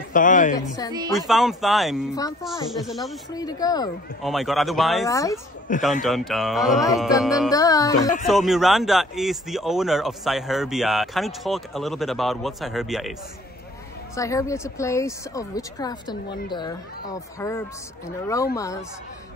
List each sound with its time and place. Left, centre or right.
0.1 s a woman's voice: left
1.1 s speech: centre
3.3 s speech: centre
4.2 s speech: centre
5.0 s speech: centre
5.7 s a man's voice: left
6.0 s speech: centre
7.5 s speech: centre
8.3 s speech: centre
14.1 s speech: centre